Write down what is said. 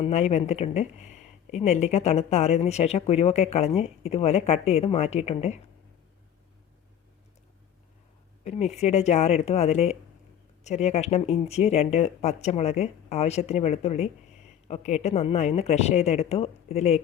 നന്നായി വെന്തിട്ടുണ്ട്. ഈ നെല്ലിക്ക തണുത്താറിയതിന് ശേഷം കുരുവൊക്കെ കളഞ്ഞ് ഇതുപോലെ കട്ട് ചെയ്ത് മാറ്റിയിട്ടുണ്ട്. ഒരു മിക്സിയുടെ ജാറെടുത്തു. അതിൽ ചെറിയ കഷ്ണം ഇഞ്ചി, 2 പച്ചമുളക്, ആവശ്യത്തിന് വെളുത്തുള്ളി ഒക്കെ ഇട്ട് നന്നായി ഒന്ന് ക്രഷ് ചെയ്തെടുത്തു. ഇതിലേക്ക്.